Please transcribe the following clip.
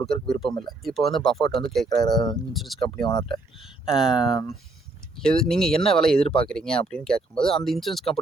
கொடுக்கறதுக்கு விருப்பம் இல்லை. இப்போ வந்து பஃபட் வந்து கேட்குறாரு இன்சூரன்ஸ் கம்பெனி ஓனர்கிட்ட, நீங்கள் என்ன விலை எதிர்பார்க்குறீங்க அப்படின்னு கேட்கும்போது அந்த இன்சூரன்ஸ் கம்பெனி.